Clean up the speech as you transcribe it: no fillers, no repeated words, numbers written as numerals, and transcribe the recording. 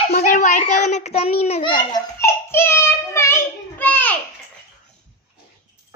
मगर वाइट का नुक्ता नहीं नजर आ रहा।